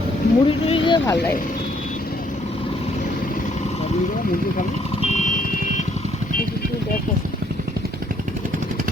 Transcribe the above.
মুড়ি টুড়ি দিয়ে ভালো লাগে। মুরগি খাবি। দেখো।